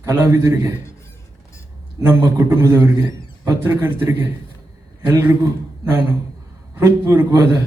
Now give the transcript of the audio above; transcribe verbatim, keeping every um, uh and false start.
ಕಲಾವಿದರಿಗೆ, ನಮ್ಮ ಕುಟುಂಬದವರಿಗೆ, ಪತ್ರಕರ್ತರಿಗೆ, ಎಲ್ರಿಗೂ ನಾನು ಹೃತ್ಪೂರ್ವಕವಾದ.